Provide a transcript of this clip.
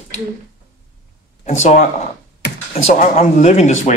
And so I'm living this way.